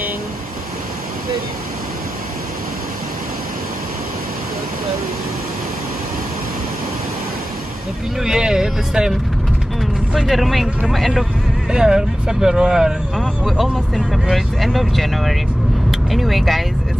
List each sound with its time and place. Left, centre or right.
8.2 s speech: centre
10.1 s speech: centre
11.7 s speech: centre
14.3 s speech: centre